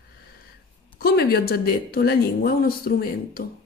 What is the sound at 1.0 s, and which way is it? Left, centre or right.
A woman's voice, left.